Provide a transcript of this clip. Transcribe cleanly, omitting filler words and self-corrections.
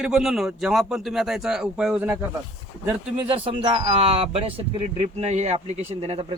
बंधूंनो, जेव्हा पण तुम्ही आता याचा उपाययोजना करतात, जर तुम्ही जर समजा बरेच शेतकरी ड्रिपनं हे ॲप्लिकेशन देण्याचा प्रयत्न.